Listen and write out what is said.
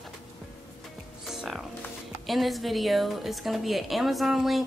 So in this video, it's going to be an Amazon link.